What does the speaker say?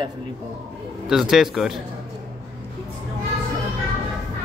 Definitely warm. Does it taste good?